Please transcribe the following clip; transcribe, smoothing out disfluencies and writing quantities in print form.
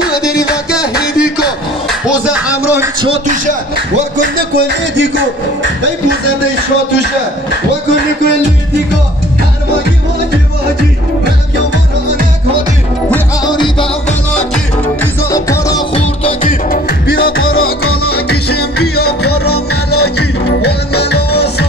Deri vake hediko Boza amrohi çatuşa ve kunne kulli diko Dey boza dey çatuşa ve kunne kulli diko Her vagi vagi vagi Rem yavaranek hadi Ve ari da velaki Biza para khurtaki Biya para kalaki Şem biya para melaki. Van mela.